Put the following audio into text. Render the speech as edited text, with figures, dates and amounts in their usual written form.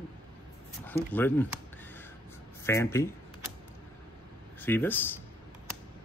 Litten, Phanpy, Phoebus.